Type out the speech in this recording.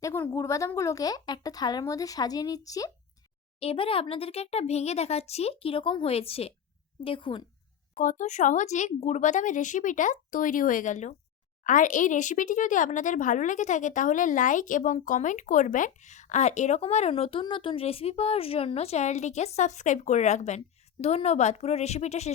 দেখুন, গুড় বাদামগুলোকে একটা থালার মধ্যে সাজিয়ে নিচ্ছি। এবারে আপনাদেরকে একটা ভেঙে দেখাচ্ছি কীরকম হয়েছে। দেখুন কত সহজে গুড় বাদামের রেসিপিটা তৈরি হয়ে গেল। আর এই রেসিপিটি যদি আপনাদের ভালো লেগে থাকে তাহলে লাইক এবং কমেন্ট করবেন। আর এরকম আরও নতুন নতুন রেসিপি পাওয়ার জন্য চ্যানেলটিকে সাবস্ক্রাইব করে রাখবেন। ধন্যবাদ পুরো রেসিপিটা শেষ।